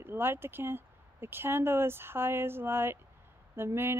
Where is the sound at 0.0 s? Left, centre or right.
Right.